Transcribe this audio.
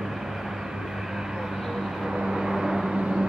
(no speech)